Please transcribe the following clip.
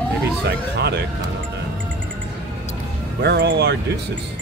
Maybe psychotic, I don't know. Where are all our deuces?